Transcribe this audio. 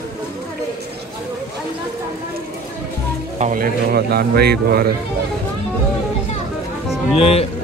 अस्सलाम भाई दोबारा। ये।